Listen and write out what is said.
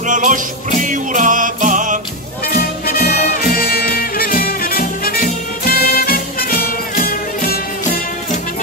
Lo spriurava.